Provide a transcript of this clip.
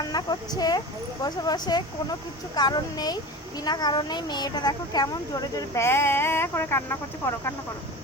কান্না করছে বসে বসে, কোনো কিছু কারণ নেই, বিনা কারণেই মেয়েটা দেখো কেমন জোরে জোরে ব্যা করে কান্না করছে। করো, কান্না করো।